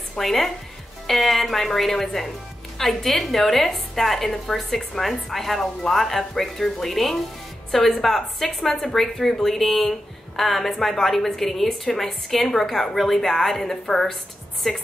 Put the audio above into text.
Explain it. And my Mirena was in. I did notice that in the first 6 months I had a lot of breakthrough bleeding. So it was about 6 months of breakthrough bleeding as my body was getting used to it. My skin broke out really bad in the first 6